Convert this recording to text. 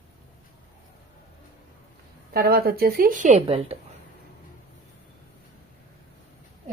తర్వాత వచ్చేసి shape belt.